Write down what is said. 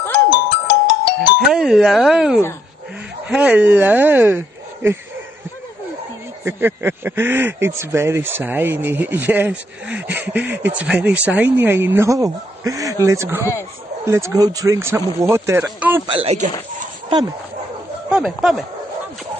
Hello. Hello. It's very shiny. Yes, it's very shiny, I know. Let's go. Let's go drink some water. Ω, παλάκια. Πάμε. Πάμε, πάμε.